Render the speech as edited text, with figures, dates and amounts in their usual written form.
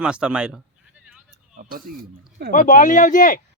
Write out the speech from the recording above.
મસ્ત માર્યો. આ પતી ગયું ને. ઓય, બોલ લઈ આવજે.